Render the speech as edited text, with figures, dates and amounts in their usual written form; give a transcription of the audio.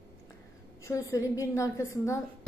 Şöyle söyleyeyim, birinin arkasından.